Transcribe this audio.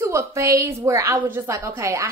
To a phase where I was just like, okay, I